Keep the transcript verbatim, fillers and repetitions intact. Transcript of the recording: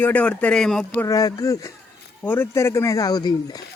ஒருத்தரையும் ஒப்புறதுக்கு ஒருத்தருக்குமே தகுதி இல்லை.